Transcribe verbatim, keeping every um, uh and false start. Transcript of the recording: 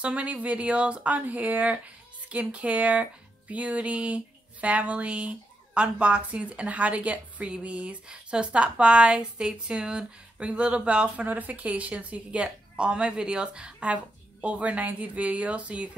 So many videos on hair, skincare, beauty, family, unboxings, and how to get freebies. So stop by, stay tuned, ring the little bell for notifications so you can get all my videos. I have over ninety videos, so you can